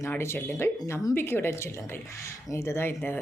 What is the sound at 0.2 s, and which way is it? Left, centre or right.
A woman's voice, left.